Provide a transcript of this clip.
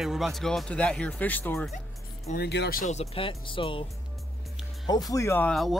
We're about to go up to that here fish store and we're gonna get ourselves a pet. So hopefully,